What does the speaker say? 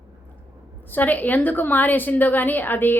సరే, ఎందుకు మానేసిందో కానీ అది.